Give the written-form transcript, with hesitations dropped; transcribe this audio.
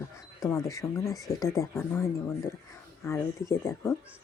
তোমাদের সঙ্গে না সেটা দেখানো হয়নি বন্ধুরা। আর ওইদিকে দেখো।